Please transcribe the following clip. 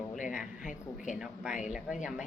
เลยค่ะ ให้ครูเข็นออกไปแล้วก็ยังไม่